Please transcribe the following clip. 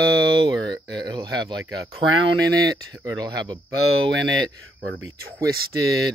Or it'll have like a crown in it, or it'll have a bow in it, or it'll be twisted.